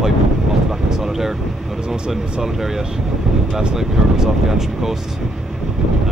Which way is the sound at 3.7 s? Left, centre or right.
Centre.